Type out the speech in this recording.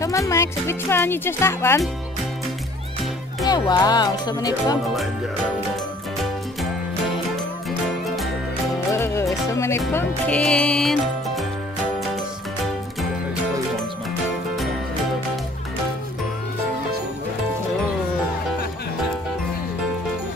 Come on, Max. Which one? You just that one? Yeah, wow. So many pumpkins. Let him get a little one. Oh, so many pumpkin. These blue ones, Max. Oh.